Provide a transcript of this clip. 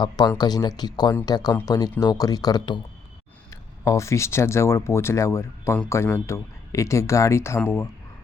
हा पंकज नक्की कोणत्या कंपनीत नोकरी करतो? ऑफिसच्या जवळ पोहोचल्यावर पंकज म्हणतो, "इथे गाडी थांबव.